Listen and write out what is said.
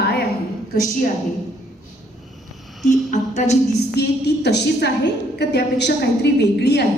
काय आहे, कशी आहे, ती आत्ता जी दिसतीये ती तशीच आहे का त्यापेक्षा काहीतरी वेगळी आहे?